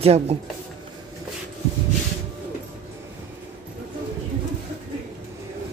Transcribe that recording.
Бродягу.